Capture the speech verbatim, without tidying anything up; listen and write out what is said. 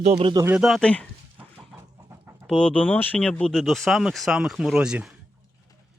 Добре доглядати. Плодоношення буде до самих-самих морозів.